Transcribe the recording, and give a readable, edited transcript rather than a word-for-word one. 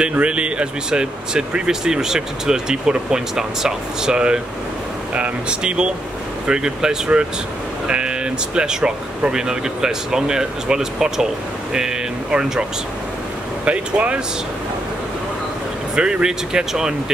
Then really, as we said previously, restricted to those deep water points down south. So Stiebel, very good place for it, and Splash Rock, probably another good place, as well as Pothole in Orange Rocks. Bait wise, very rare to catch on.